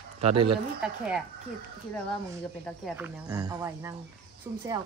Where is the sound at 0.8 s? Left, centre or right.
Centre.